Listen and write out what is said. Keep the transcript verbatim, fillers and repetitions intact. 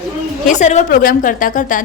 हे सर्व प्रोग्राम करता करता.